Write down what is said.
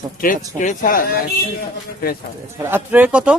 Tray ছাড়া, tray ছাড়া। আর tray কত?